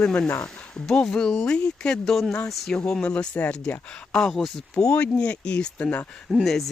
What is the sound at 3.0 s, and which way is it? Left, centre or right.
Speech, left.